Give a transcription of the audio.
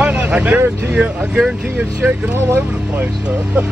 I guarantee you it's shaking all over the place, though.